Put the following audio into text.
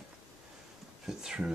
Fit through.